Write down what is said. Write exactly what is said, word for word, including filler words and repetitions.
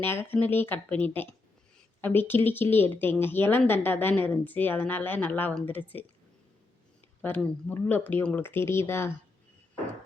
நெகக்கண்ணுலேயே cut பண்ணிட்டேன். அப்படியே கிள்ளி கிள்ளி எடுத்தேங்க. இளந்தண்டாக தானே இருந்துச்சு, அதனால் நல்லா வந்துருச்சு. பாருங்கள், முள் அப்படியே உங்களுக்கு தெரியுதா?